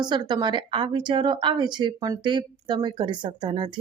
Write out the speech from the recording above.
Sir, તમારે આ વિચારો આવે છે પણ તે તમે કરી શકતા નથી.